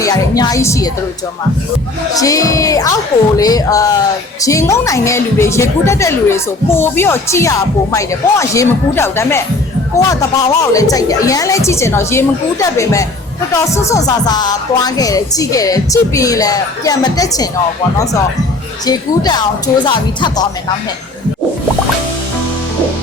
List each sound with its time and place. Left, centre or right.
0.0 s speech: centre
2.1 s speech: centre
18.9 s speech: centre